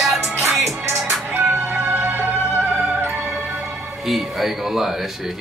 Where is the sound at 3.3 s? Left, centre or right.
Centre.